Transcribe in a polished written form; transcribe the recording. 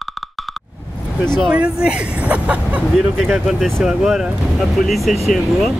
Pessoal, foi assim. Viram o que que aconteceu agora? A polícia chegou.